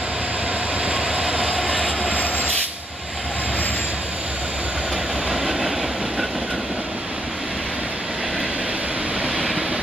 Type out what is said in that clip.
(no speech)